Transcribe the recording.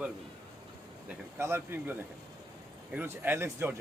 পারবেন। দেখেন কালার প্রিন্টগুলো দেখেন, এগুলো হচ্ছে অ্যালেক্স জর্জেট।